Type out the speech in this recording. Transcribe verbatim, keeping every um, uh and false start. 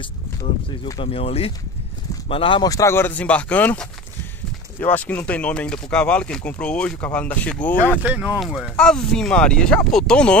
Pra vocês verem o caminhão ali. Mas nós vamos mostrar agora desembarcando. Eu acho que não tem nome ainda pro cavalo, que ele comprou hoje, o cavalo ainda chegou. Já tem nome, ué. Ave Maria, já botou o nome.